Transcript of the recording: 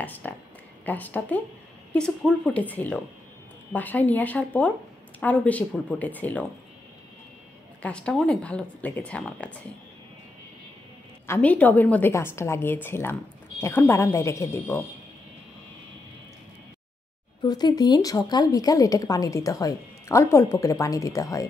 গাছটাতে কিছু ফুল ফুটেছিল, বাসায় নিয়ে আসার পর আরও বেশি ফুল ফুটেছিল। গাছটা অনেক ভালো লেগেছে আমার কাছে। আমি এই টবের মধ্যে গাছটা লাগিয়েছিলাম, এখন বারান্দায় রেখে দিব। প্রতিদিন সকাল বিকাল এটাকে পানি দিতে হয়, অল্প অল্প করে পানি দিতে হয়।